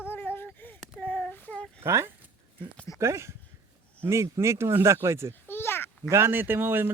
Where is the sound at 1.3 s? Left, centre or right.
Left.